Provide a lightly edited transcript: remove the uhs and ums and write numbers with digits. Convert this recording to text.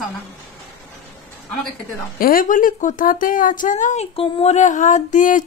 না, আমাকে খেতে দাও। এ বলি কোথাতে আছে না, কোমরে হাত দিয়ে।